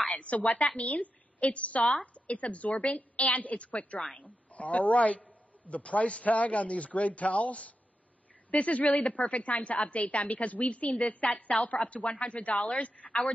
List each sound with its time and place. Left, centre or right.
0.2 s a man's voice: left
2.9 s a woman's voice: left
4.1 s a man's voice: left